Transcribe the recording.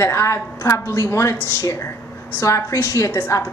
I probably wanted to share. So I appreciate this opportunity.